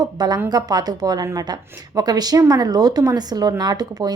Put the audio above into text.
బలంగా పాతుకుపోవాలన్నమాట. ఒక విషయం మన లోతు మనసులో నాటుకుపోయింది.